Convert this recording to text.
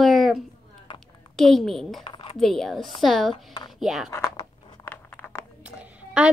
Gaming videos. So, yeah.